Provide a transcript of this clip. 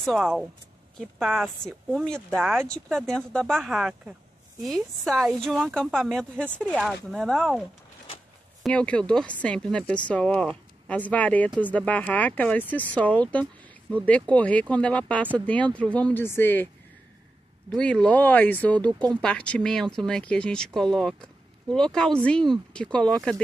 Pessoal, que passe umidade para dentro da barraca e sair de um acampamento resfriado, né não? É o que eu dou sempre, né, pessoal? Ó, as varetas da barraca, elas se soltam no decorrer quando ela passa dentro, vamos dizer, do ilós ou do compartimento, né, que a gente coloca. O localzinho que coloca.